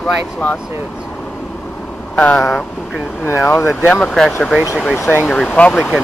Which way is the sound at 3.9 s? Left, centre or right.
Centre.